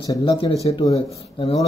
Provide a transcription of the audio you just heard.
எல்லாத்தையும் சேர்த்து ஒரு நம்ம எவ்வளோ.